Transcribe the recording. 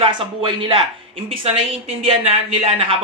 Sa buhay nila. Imbis na naiintindihan na nila na habang